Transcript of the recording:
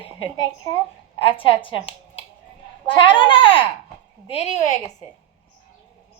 দেখো। আচ্ছা আচ্ছা, ছাড়ো না, দেরি হয়ে গেছে।